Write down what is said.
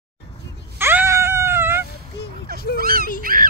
Ah!